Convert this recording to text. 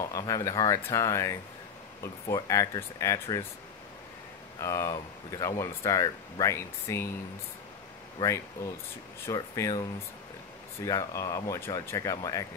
I'm having a hard time looking for actors and actresses because I want to start writing scenes, write little short films. So y'all, I want y'all to check out my acting.